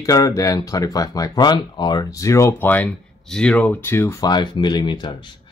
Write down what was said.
Thicker than 25 micron or 0.025 millimeters.